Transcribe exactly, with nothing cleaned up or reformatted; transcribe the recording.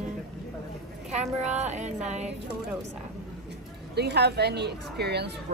Camera and my photos app. Do you have any experience?